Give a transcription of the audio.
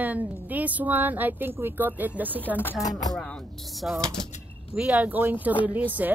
And this one, I think we got it the second time around. So we are going to release it.